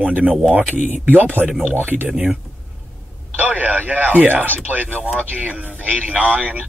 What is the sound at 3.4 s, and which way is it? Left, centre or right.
Speech, right.